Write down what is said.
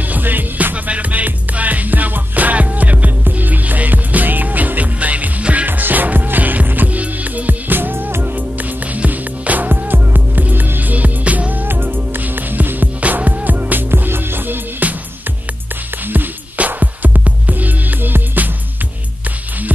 Cause I made a maze fame, now I'm high, Kevin. We came clean with them 93 Cherokees.